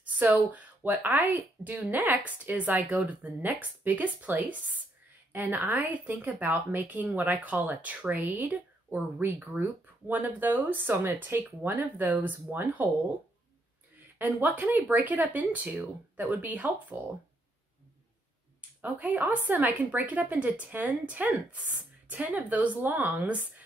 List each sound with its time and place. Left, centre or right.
0.0 s a woman's voice: right
14.1 s a woman's voice: right
18.8 s a woman's voice: right